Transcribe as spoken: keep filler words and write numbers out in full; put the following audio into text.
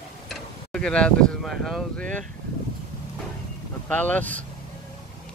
Look at that, this is my house here, my palace.